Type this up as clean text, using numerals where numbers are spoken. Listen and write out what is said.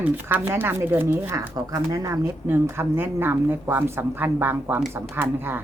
คำแนะนำในเดือนนี้ค่ะ ขอคำแนะนำนิดนึงคำแนะนำในความสัมพันธ์บางความสัมพันธ์ค่ะ